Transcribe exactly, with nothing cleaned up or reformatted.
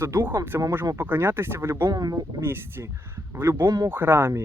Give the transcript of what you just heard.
Духом, це ми можемо поклонятися в будь-якому місці, в будь-якому храмі.